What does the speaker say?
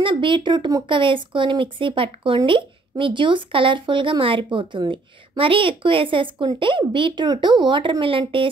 Beetroot ముక్క వేసుకొని mixie పట్టుకోండి. మీ జ్యూస్ కలర్ఫుల్గా మారిపోతుంది. మరీ ఎక్కువ వేసేసుకుంటే beetroot water melon taste.